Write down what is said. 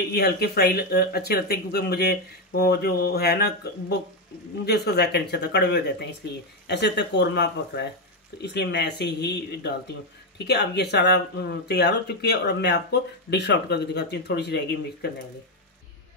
ये हल्के फ्राई अच्छे लगते हैं क्योंकि मुझे वो जो है ना वो मुझे उसका जायका नहीं अच्छा, कड़वे हो जाते हैं, इसलिए ऐसे तो कौरमा पक रहा है तो इसलिए मैं ऐसे ही डालती हूँ। ठीक है, अब ये सारा तैयार हो चुकी है और अब मैं आपको डिश आउट करके दिखाती हूँ। थोड़ी सी रहेगी मिक्स करने वाली।